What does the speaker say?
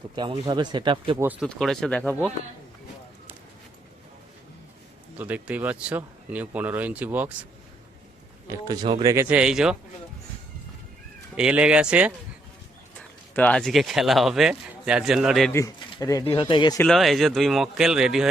তো কেমনভাবে সেট আপকে প্রস্তুত করেছে দেখাবো। তো দেখতেই পাচ্ছ নিউ 15 ইঞ্চি বক্স, একটু ঝোঁক রেখেছে, এই যে এলে গেছে। তো আজকে খেলা হবে, যার জন্য রেডি হতে গেছিলো। এই যে দুই মক্কেল রেডি হয়ে।